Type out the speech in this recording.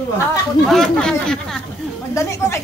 Magdali ko kay.